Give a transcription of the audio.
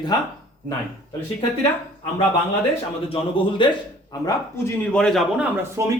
নাই। তাহলে শিক্ষার্থীরা, আমরা বাংলাদেশ, আমাদের জনবহুল দেশ, আমরা পুঁজি নির্ভরে যাব না, আমরা শ্রমিক।